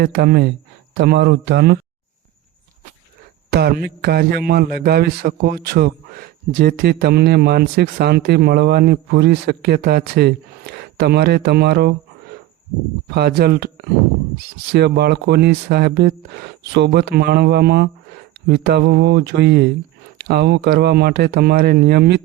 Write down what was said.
તમે તમારું ધન ધાર્મિક કાર્યમાં લગાવી શકો છો, જેથી તમને માનસિક શાંતિ મળવાની પૂરી શક્યતા છે. તમારે તમારો ફાજલ સમય બાળકોની સોબત માણવામાં વિતાવવો જોઈએ. આવું કરવા માટે તમારે નિયમિત.